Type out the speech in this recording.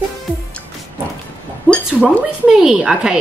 What's wrong with me? Okay,